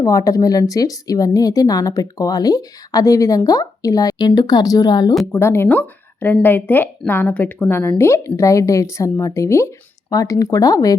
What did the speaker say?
Water melon seeds ఇవన్నీ అయితే నానపెట్టుకోవాలి. అదేవిధంగా ఇలా ఎండు ఖర్జూరాలు కూడా నేను రెండైతే నానపెట్టుకున్నానండి. డ్రై డేట్స్ అన్నమాట ఇవి. వాటిని కూడా వేడి.